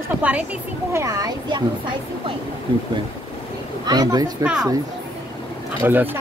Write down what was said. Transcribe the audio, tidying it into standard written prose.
Custa R$ 45 e a plus size 50. 50. Também 56. Olha as